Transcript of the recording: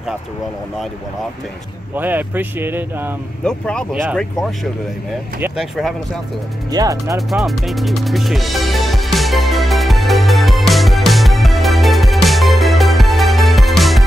Have to run on 91 octanes. Well, hey, I appreciate it. No problem. It's a great car show today, man. Yeah. Thanks for having us out today. Yeah, not a problem. Thank you. Appreciate it.